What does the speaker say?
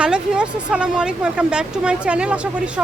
Hello viewers, আসসালামু আলাইকুম, welcome back to my channel. আশা করি।